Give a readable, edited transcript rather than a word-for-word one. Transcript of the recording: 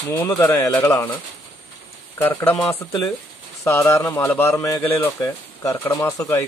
3 തരം ഇലകളാണ്. കർക്കിടക മാസത്തിൽ സാധാരണ മലബാർ മേഖലയിലൊക്കെ കർക്കിടക മാസമൊക്കെ ആയി.